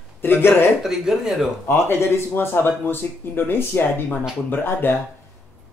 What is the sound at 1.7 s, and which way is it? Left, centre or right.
Speech, left.